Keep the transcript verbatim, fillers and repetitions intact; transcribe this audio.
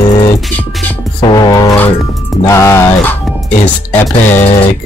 Fortnite is epic.